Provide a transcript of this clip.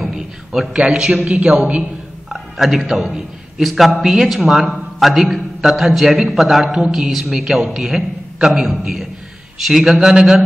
होगी और कैल्शियम की क्या होगी? अधिकता होगी। इसका पीएच मान अधिक तथा जैविक पदार्थों की इसमें क्या होती है? कमी होती है। श्रीगंगानगर।